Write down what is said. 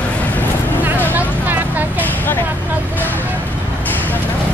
នៅស្ដាប់តែចេញផ្លូវវា។